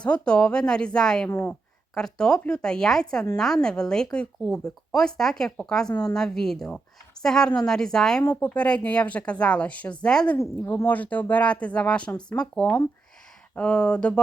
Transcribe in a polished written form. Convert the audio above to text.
Готове, нарізаємо картоплю та яйця на невеликий кубик. Ось так, як показано на відео. Все гарно нарізаємо. Попередньо я вже казала, що зелень ви можете обирати за вашим смаком.